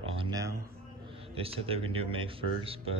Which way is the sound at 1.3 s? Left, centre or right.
Centre.